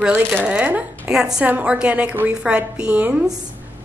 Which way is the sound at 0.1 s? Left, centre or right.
Right.